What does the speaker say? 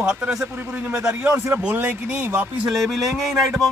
हर तरह से पूरी पूरी जिम्मेदारी है और सिर्फ बोलने की नहीं, वापिस ले भी लेंगे इन आइटमों।